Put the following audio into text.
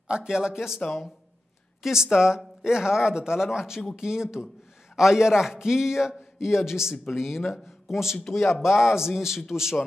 Aquela questão que está errada, está lá no artigo 5º. A hierarquia e a disciplina constituem a base institucional.